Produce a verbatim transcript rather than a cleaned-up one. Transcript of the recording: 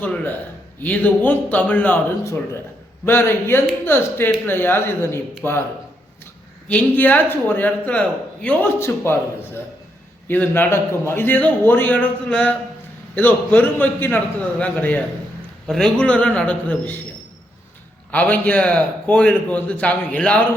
சொல்லல, இதுவும் தமிழ்நாடுன்னு சொல்கிறேன். வேற எந்த ஸ்டேட்லையாவது இதை நீ பாரு, எங்கேயாச்சும் ஒரு இடத்துல யோசிச்சு பாருங்க சார், இது நடக்குமா? இது ஏதோ ஒரு இடத்துல ஏதோ பெருமைக்கு நடத்துறதெல்லாம் கிடையாது, ரெகுலராக நடக்கிற விஷயம். அவங்க கோயிலுக்கு வந்து சாமி எல்லாரும்.